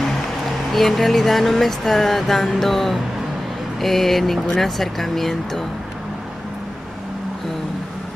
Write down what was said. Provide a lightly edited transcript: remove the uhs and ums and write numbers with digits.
Y en realidad no me está dando ningún acercamiento.